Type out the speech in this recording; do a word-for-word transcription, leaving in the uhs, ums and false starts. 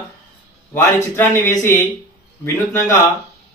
వారి చిత్రాన్ని వేసి వినూత్నంగా.